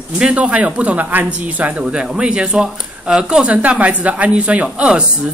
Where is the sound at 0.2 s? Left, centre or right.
Centre.